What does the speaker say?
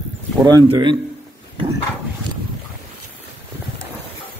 What I'm doing.